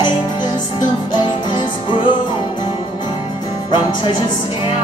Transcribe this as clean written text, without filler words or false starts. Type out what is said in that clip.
Faithless, the faithless grew from treasures.